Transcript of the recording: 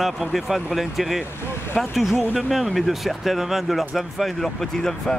Pour défendre l'intérêt, pas toujours d'eux-mêmes, mais certainement de leurs enfants et de leurs petits-enfants.